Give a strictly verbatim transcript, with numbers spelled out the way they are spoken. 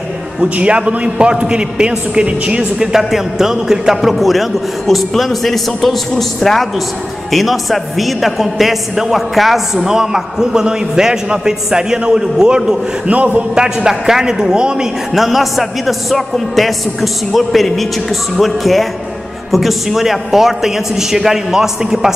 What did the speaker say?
O diabo, não importa o que ele pensa, o que ele diz, o que ele está tentando, o que ele está procurando, os planos dele são todos frustrados. Em nossa vida acontece não o acaso, não a macumba, não a inveja, não a feitiçaria, não o olho gordo, não a vontade da carne do homem. Na nossa vida só acontece o que o Senhor permite, o que o Senhor quer, porque o Senhor é a porta e antes de chegar em nós tem que passar.